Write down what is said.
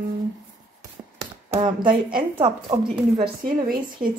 Dat je intapt op die universele wijsheid.